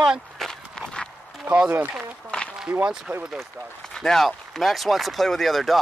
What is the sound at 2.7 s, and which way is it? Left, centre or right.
Speech, right.